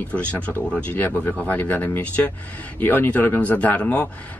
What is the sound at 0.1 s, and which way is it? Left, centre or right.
Speech, centre.